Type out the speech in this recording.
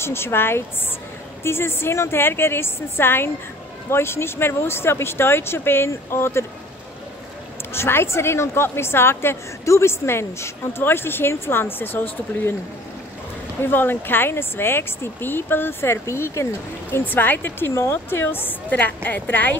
Schweiz. Dieses Hin- und Hergerissen sein, wo ich nicht mehr wusste, ob ich Deutsche bin oder Schweizerin, und Gott mir sagte, du bist Mensch und wo ich dich hinpflanze, sollst du blühen. Wir wollen keineswegs die Bibel verbiegen. In 2. Timotheus 3,